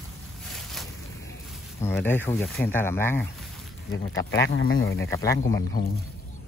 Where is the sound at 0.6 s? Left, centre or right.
Centre.